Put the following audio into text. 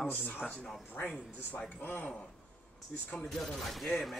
Massaging our brains. It's like, we just come together and like, yeah, man.